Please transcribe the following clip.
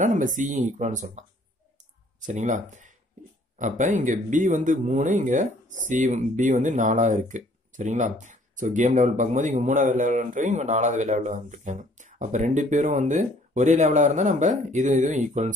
நம்ம சியும் ஈக்குவல்னு சொல்லலாம். சரிங்களா? அப்போ இங்கே பி வந்து 3, இங்கே சி பி வந்து 4ஆக இருக்குது. சரிங்களா? So game level பார்க்கும்போது இங்கே மூணாவது லெவல்ன்றது இங்கே நாலாவது லெவலில் வந்துருக்காங்க. அப்போ ரெண்டு பேரும் வந்து ஒரே லெவலாக இருந்தால் நம்ம இதுவும் ஈக்குவல்னு.